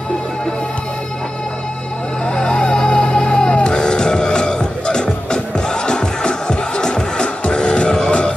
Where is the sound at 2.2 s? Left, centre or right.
Left.